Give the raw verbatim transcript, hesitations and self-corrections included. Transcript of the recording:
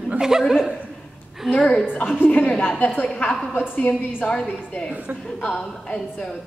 Bored nerds on the internet. That's like half of what C M Vs are these days. Um, and so.